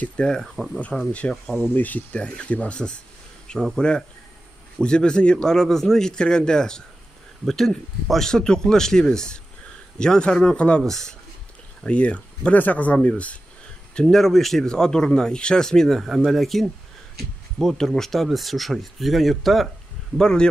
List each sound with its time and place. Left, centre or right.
0.0 s speech: centre
1.7 s speech: left
10.9 s speech: centre
11.8 s speech: left
13.9 s speech: centre
20.2 s speech: centre